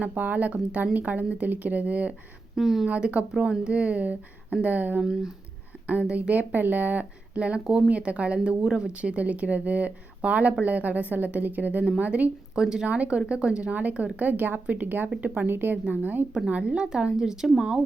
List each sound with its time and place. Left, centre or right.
0.0 s a woman's voice: right
2.6 s speech: centre
2.8 s a woman's voice: right
3.3 s a woman's voice: centre; by 4.9 s right
4.9 s speech: centre
5.9 s a woman's voice: right
7.9 s a woman's voice: right
8.6 s speech: centre
8.9 s a woman's voice: right
12.5 s a woman's voice: centre; by 16.2 s right
16.6 s a woman's voice: centre